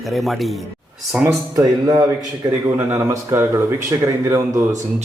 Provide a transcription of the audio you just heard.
ಕರೆ ಮಾಡಿ. ಸಮಸ್ತ ಎಲ್ಲ ವೀಕ್ಷಕರಿಗೂ ನನ್ನ ನಮಸ್ಕಾರಗಳು. ವೀಕ್ಷಕರ, ಇಂದಿನ ಒಂದು.